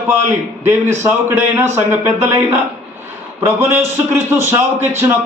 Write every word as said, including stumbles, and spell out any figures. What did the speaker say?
చెప్పాలి. దేవుని సేవకుడైనా, సంఘ పెద్దలైనా, ప్రభుయేసుక్రీస్తు సేవకిచ్చిన.